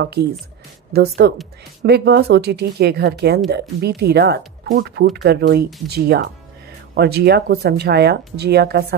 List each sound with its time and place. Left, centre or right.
0.0 s speech: right